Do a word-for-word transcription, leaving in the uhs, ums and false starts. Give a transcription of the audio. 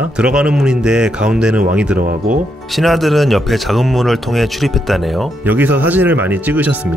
들어가는 문인데 가운데는 왕이 들어가고 신하들은 옆에 작은 문을 통해 출입했다네요. 여기서 사진을 많이 찍으셨습니다.